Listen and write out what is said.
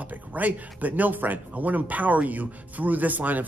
Right? But no, friend, I want to empower you through this line of